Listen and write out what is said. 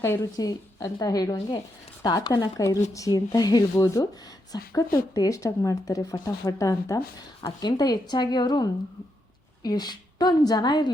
ಕೈ ರುಚಿ ಅಂತ ಹೇಳುವಂಗೆ ತಾತನ ಕೈ ರುಚಿ ಅಂತ ಹೇಳ್ಬೋದು. ಸಖತ್ತು ಟೇಸ್ಟಾಗಿ ಮಾಡ್ತಾರೆ ಫಟ ಫಟ ಅಂತ. ಅದಕ್ಕಿಂತ ಹೆಚ್ಚಾಗಿ ಅವರು ಎಷ್ಟೊಂದು ಜನ ಇರಲಿ.